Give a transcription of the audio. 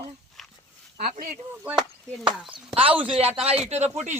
આપણી ઈંટમાં કોઈ ફેર ના. આવું છે યાર, તમારી ઈંટો તો ફૂટી.